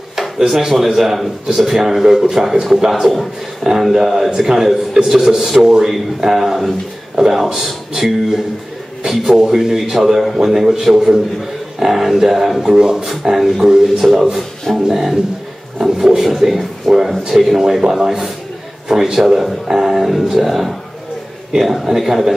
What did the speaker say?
This next one is just a piano and vocal track. It's called Battle, and it's just a story about two people who knew each other when they were children and grew up and grew into love, and then unfortunately were taken away by life from each other, and yeah, and it kind of